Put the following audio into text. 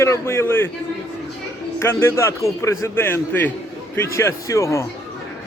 Робили кандидатку в президенти під час цього.